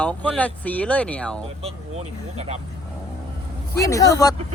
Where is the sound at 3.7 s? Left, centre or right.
Centre.